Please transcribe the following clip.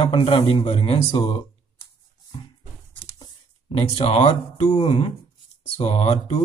என்ன பண்ணுறேன் அப்படின்னு பாருங்க. So next R2, so R2.